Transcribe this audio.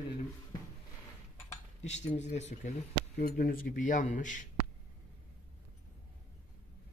Dişlimizi de sökelim. Gördüğünüz gibi yanmış.